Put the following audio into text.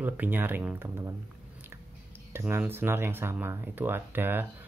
Lebih nyaring teman-teman. Dengan senar yang sama itu ada.